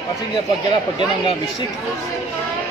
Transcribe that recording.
I think if I get up again, I'm going to be sick.